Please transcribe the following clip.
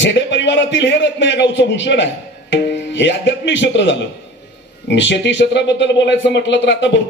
शेडे परिवारातील हे रत्न या गावचं भूषण आहे. हे आध्यात्मिक क्षेत्र झालं. शेती क्षेत्राबद्दल बोलायचं म्हटलं तर आता भरपूर.